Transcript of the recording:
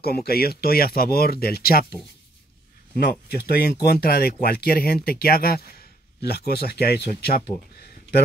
Como que yo estoy a favor del Chapo. No, yo estoy en contra de cualquier gente que haga las cosas que ha hecho el Chapo. Pero